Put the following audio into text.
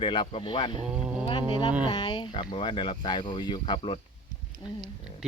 ได้รับกับเมื่อวาน โอ้ เมื่อวานได้รับสาย ครับเมื่อวานได้รับสายเพราะว่าอยู่ขับรถ เออ